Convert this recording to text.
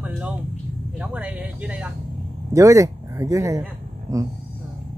Mình luôn. Thì đóng ở đây dưới đây đâu? Dưới đi, ở dưới hay. Ừ.